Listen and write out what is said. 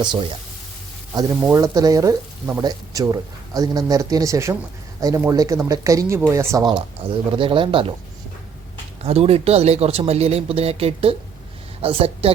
Soya, അതിന് മുകളിലത്തെ layer നമ്മുടെ ചോറ്, അതിങ്ങനെ നിരത്തിയതിന് ശേഷം അതിന്റെ മുകളിലേക്ക് നമ്മുടെ കരിഞ്ഞു പോയ സവാള, അത് വെറുതെ കളയണ്ടല്ലോ, അതുകൂടി ഇട്ട് അതിലേക്ക് കുറച്ച് മല്ലിയിലയും പുതിനയൊക്കെ ഇട്ട് അത്.